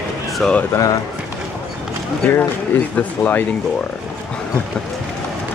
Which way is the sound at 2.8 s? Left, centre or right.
Left.